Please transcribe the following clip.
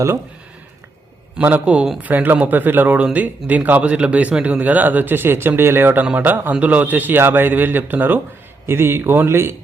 మనకు ఫ్రంట్లో 30 ఫీట్ల రోడ్ ఉంది. దీనికి ఆపోజిట్లో బేస్మెంట్ ఉంది కదా, అది వచ్చేసి హెచ్ఎండిఏ లేఅవుట్ అనమాట. అందులో వచ్చేసి 55,000 చెప్తున్నారు. ఇది ఓన్లీ.